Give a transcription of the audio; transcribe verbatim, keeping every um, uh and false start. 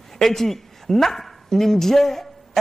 Enti na nimdeɛ.